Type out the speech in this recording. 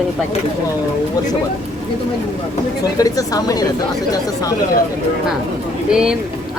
हे पॅकेट? वर्षभर सोनकडीचं 6 महिने राहतं, असं जास्त 6 महिने राहतं. हां, ते.